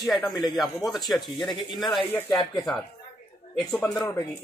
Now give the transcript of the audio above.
अच्छी आइटम मिलेगी आपको, बहुत अच्छी अच्छी। ये देखिए इनर आई है कैप के साथ 115 रुपए की।